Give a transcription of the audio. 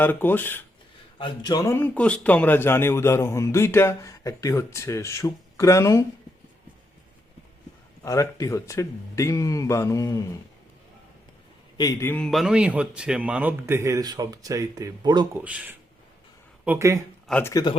কোষ। আর জনন কোষ তো আমরা জানি উদাহরণ দুইটা, একটি হচ্ছে শুক্রাণু আর একটি হচ্ছে ডিম্বাণু। এই ডিম্বাণুই হচ্ছে মানব দেহের সবচাইতে বড় কোষ। ওকে, আজকে তাহলে।